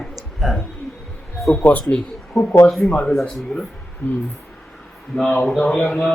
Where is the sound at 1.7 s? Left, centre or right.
Left.